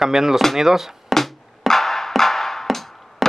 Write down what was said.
Cambiando los sonidos.